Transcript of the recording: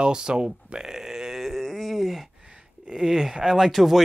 So I like to avoid